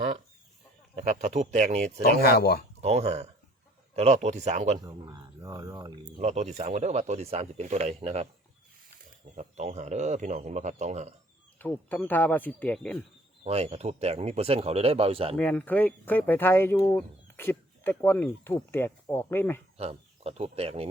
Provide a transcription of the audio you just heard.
นะครับ ถ้าธูปแตกนี่แสดงว่า ตองห้าบ่ ตองห้า แต่รอตัวที่สามก่อน ตองห้า รออยู่ รอตัวที่สามก่อนเด้อว่าตัวที่สามสิเป็นตัวใดนะครับ นี่ครับ ตองห้าเด้อพี่น้อง เห็นบ่ครับ ตองห้า ธูปทำท่าว่าสิแตกเด่น ไม่ ถ้าธูปแตกมีเปอร์เซ็นต์เข้าเลยได้บ่าวอีสาน แม่น เคยไปถ่ายอยู่คลิปแต่ก่อนนี่ ธูปแตกออกเลยไหม ครับ ถ้าธูปแตกนี่